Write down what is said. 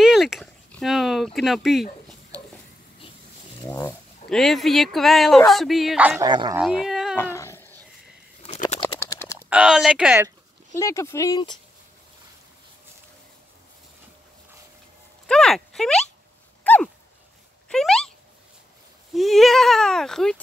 Heerlijk. Oh, knappie. Even je kwijl afsmeren. Ja. Oh, lekker. Lekker, vriend. Kom maar, ga je mee? Kom. Ga je mee? Ja, goed.